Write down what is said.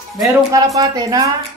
Merong kalapate na.